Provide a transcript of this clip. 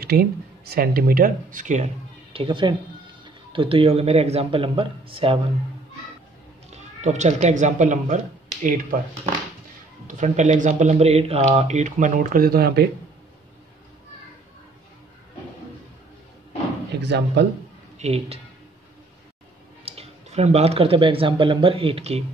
16 centimetre square. ठीक है friend, तो ये हो गया मेरा एग्जाम्पल नंबर 7। तो अब चलते हैं एग्जाम्पल नंबर 8 पर। तो फ्रेंड पहले एग्जाम्पल नंबर 8 को मैं नोट कर देता हूँ यहाँ पे, एग्जाम्पल 8। तो फ्रेंड बात करते हैं एग्जाम्पल नंबर 8 की।